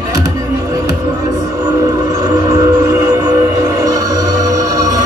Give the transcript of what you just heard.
(no speech)